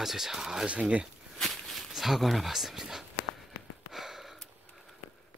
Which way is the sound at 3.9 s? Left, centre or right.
Centre.